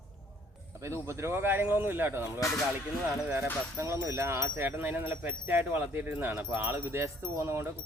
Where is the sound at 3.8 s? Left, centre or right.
Right.